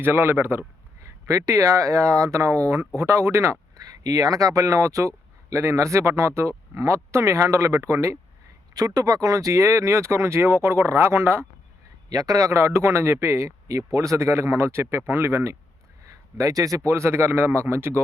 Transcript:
జిల్లాలో పెడతారు. పెట్టి అంత హుటాహుటిన ఈ అనకాపల్లిని అవ్వచ్చు, లేదా ఈ నర్సీపట్నం అవ్వచ్చు, మొత్తం మీ హ్యాండ్ ఓవర్లో పెట్టుకోండి. చుట్టుపక్కల నుంచి ఏ నియోజకవర్గం నుంచి ఏ ఒక్కడు కూడా రాకుండా ఎక్కడికక్కడ అడ్డుకోండి అని చెప్పి ఈ పోలీస్ అధికారులకు మనల్ని చెప్పే పనులు ఇవన్నీ. దయచేసి పోలీస్ అధికారుల మీద మాకు మంచి